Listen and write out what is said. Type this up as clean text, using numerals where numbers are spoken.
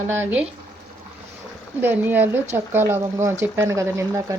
అలాగే ధనియాలు, చెక్క, లవంగం చెప్పాను కదండి ఇందాక.